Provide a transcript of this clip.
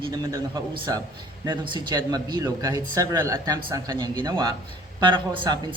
Hindi naman daw nakausap na itong si Jed Mabilog kahit several attempts ang kanyang ginawa para kausapin.